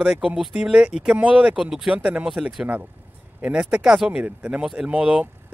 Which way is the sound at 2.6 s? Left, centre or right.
Right.